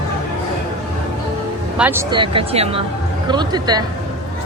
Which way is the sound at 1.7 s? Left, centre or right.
Centre.